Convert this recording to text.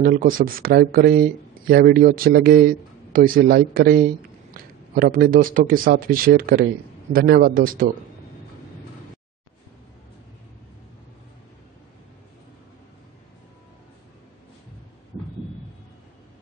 Channel को subscribe करें। यह वीडियो अच्छी लगे तो इसे लाइक करें और अपने दोस्तों के साथ भी शेयर करें। धन्यवाद दोस्तों।